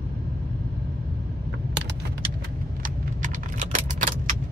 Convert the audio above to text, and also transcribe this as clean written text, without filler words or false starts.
(no speech)